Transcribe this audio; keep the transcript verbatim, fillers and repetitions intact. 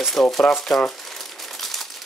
Jest to oprawka.